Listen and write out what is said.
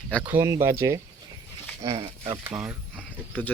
এখন বাজে আপনার একটু।